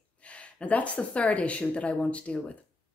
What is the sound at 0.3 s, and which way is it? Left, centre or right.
Speech, left.